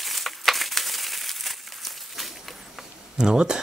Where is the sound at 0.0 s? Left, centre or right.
Centre.